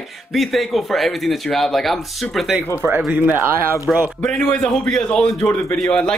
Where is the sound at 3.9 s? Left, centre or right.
Centre.